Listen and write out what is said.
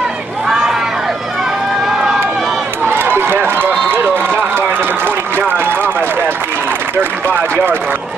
Good pass across the middle, caught by number 20, John Thomas at the 35-yard line.